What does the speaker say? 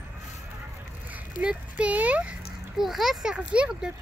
Le P pourrait servir de